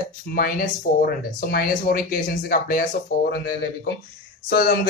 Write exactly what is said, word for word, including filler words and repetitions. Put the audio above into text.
Minus four ഉണ്ട്. So minus four equations apply ചെയ്യാം. So four എന്ന് ലഭിക്കും. സോ അത് നമുക്ക്.